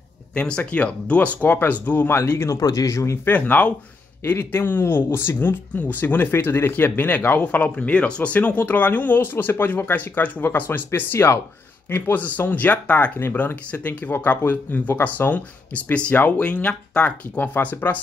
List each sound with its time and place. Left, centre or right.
0.3 s speech: centre
2.1 s speech: left
2.6 s speech: left
3.3 s speech: left
4.4 s speech: left